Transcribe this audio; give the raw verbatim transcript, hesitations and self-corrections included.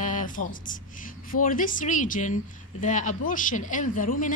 Fault. For this region, the abortion in the ruminant.